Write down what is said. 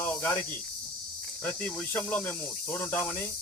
గారికి ప్రతి విషయంలో మేము తోడుంటామని.